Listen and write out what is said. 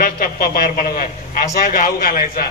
टप्पा पार पडायचा, असा गाव घालायचा.